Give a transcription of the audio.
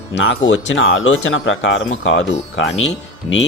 నాకు వచ్చిన ఆలోచన ప్రకారము కాదు, కానీ నీ